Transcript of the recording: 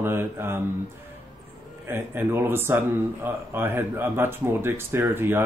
it, and all of a sudden I had a much more dexterity.